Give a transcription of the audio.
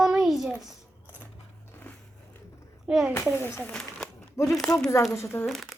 Onu yiyeceğiz. Bir dakika, şöyle göstereyim. Bu cips çok güzel arkadaşlar tadı.